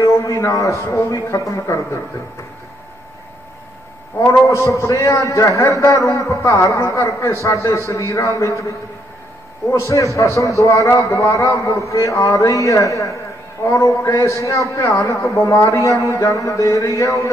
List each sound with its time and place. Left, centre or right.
0.0 s a man's voice: left
4.5 s a man's voice: left
9.7 s a man's voice: left